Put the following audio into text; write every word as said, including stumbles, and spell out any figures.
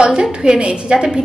জল দিয়ে ধুয়ে নিয়েছি যাতে।